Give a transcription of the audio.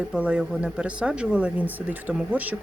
Його не пересаджувала, він сидить в тому горщику.